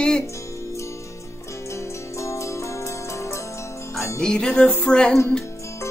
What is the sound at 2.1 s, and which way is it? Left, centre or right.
Zither, left.